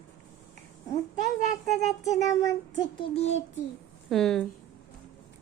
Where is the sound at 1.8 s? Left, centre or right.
Centre.